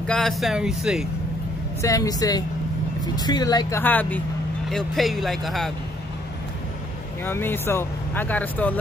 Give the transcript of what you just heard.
God Sammy say. Sammy say, if you treat it like a hobby, it'll pay you like a hobby. You know what I mean? So I gotta start.